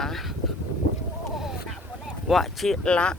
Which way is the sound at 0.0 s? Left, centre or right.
Centre.